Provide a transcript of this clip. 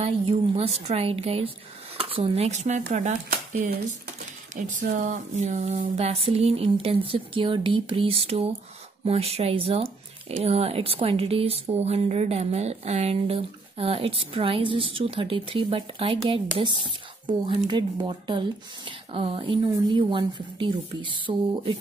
You must try it, guys. So next my product is, it's a Vaseline Intensive Care Deep Restore Moisturizer. Its quantity is 400 ml and its price is 233, but I get this 400 bottle in only 150 rupees. So it